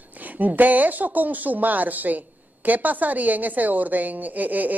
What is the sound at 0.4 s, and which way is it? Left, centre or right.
A woman's voice, right.